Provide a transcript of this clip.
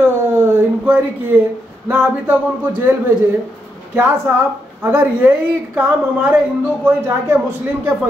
Inquiry किए, ना अभी तक उनको जेल भेजे। क्या साहब, अगर यही काम हमारे हिंदू कोई जाके मुस्लिम के।